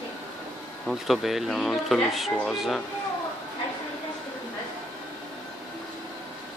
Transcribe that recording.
Molto bella, molto lussuosa.